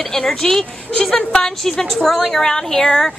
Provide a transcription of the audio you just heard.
Energy. She's been fun. She's been twirling around here.